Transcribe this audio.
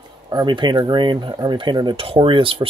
Army Painter Green. Army Painter notorious for